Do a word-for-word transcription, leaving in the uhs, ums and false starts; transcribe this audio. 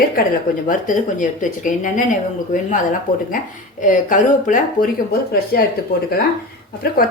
வேர்க்கடலை கொஞ்சம் வறுத்தது கொஞ்சம் எடுத்து வச்சுருக்கேன். என்னென்ன உங்களுக்கு வேணுமோ அதெல்லாம் போட்டுக்கங்க. கருவேப்பிலை பொரிக்கும் போது ஃப்ரெஷ்ஷாக எடுத்து போட்டுக்கலாம். அப்புறம்.